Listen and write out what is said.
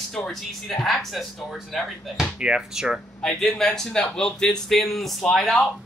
Storage, easy to access storage and everything. Yeah, for sure. I did mention that Will did stand in the slide out.